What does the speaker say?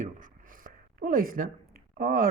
olur. Dolayısıyla A.